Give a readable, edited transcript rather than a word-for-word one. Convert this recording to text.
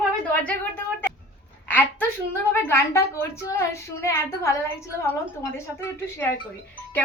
ভাবে দরজা করতে করতে এত সুন্দরভাবে গানটা করছিল আর শুনে এত ভালো লাগছিল, ভাবলাম তোমাদের সাথে একটু শেয়ার করি।